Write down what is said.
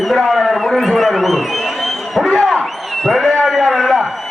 இந்திராநகர் முனீஸ்வரர் குழு. முடியா வெள்ளையாடியா நல்லா.